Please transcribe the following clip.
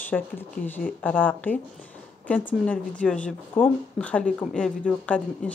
الشكل كيجي راقي. كنتمنى الفيديو يعجبكم، نخليكم إلى فيديو قادم.